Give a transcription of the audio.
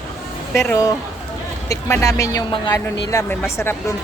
Pero tikman namin yung mga ano nila, may masarap doon.